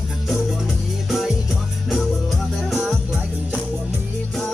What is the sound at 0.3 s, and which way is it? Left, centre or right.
Music, centre.